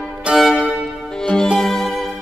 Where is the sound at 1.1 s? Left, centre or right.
Centre.